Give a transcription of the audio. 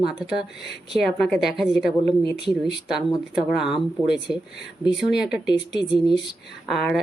মাথাটা খেয়ে আপনাকে দেখাচ্ছি, যেটা বললাম মেথি রুইস, তার মধ্যে তো আবার আম পড়েছে, ভীষণই একটা টেস্টি জিনিস। আর